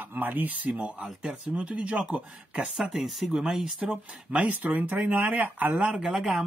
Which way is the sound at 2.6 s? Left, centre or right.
Centre.